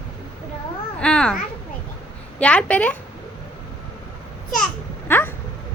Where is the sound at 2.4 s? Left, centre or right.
Centre.